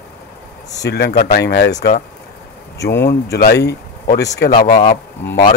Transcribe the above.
Seedling का time है इसका जून, जुलाई और इसके अलावा आप मार्च।